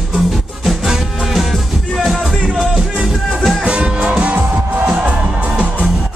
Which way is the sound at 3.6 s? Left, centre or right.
Centre.